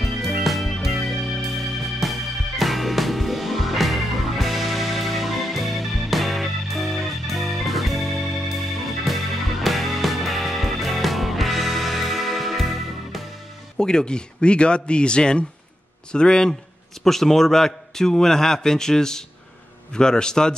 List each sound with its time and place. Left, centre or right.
0.0 s music: centre
13.7 s speech: centre
17.0 s a man's voice: centre